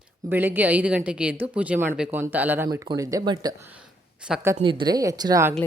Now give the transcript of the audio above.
ಬೆಳಗ್ಗೆ 5 ಗಂಟೆಗೆ ಎದ್ದು ಪೂಜೆ ಮಾಡಬೇಕು ಅಂತ ಅಲಾರಾಮ್ ಇಟ್ಕೊಂಡಿದ್ದೆ. ಬಟ್ ಸಖತ್ ನಿದ್ರೆ, ಎಚ್ಚರ ಆಗಲೇ.